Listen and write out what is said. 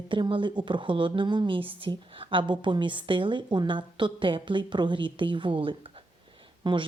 Витримали у прохолодному місці або помістили у надто теплий прогрітий вулик.